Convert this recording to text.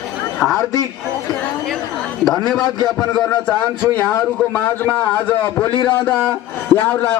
हार्दिक धन्यवाद ज्ञापन गर्न चाहन्छु। यहाँहरूको माझमा आज बोलिरहँदा यहाँहरूलाई।